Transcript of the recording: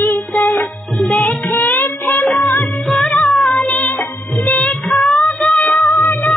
कर बैठे थे मुस्कुराने, देखा गया।